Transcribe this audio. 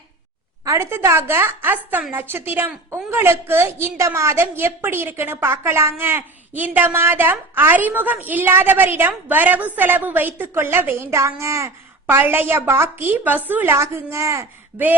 அடுத்ததாக அஸ்தம் நட்சத்திரம். உங்களுக்கு இந்த மாதம் எப்படி இருக்குன்னு பார்க்கலாங்க. இந்த மாதம் அறிமுகம் இல்லாதவரிடம் வரவு செலவு வைத்துக் கொள்ள வேண்டாங்க. பழைய பாக்கி வசூலாகுங்க.